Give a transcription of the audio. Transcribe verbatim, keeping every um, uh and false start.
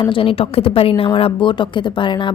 কেন জানি টক খেতে পারি না, আমার আব্বুও টক খেতে পারে না।